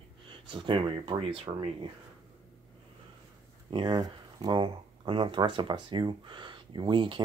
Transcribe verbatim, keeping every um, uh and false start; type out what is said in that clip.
This is gonna be a breeze for me. Yeah, well, unlike the rest of us, you, we can't.